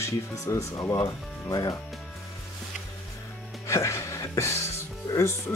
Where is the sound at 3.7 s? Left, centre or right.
Left.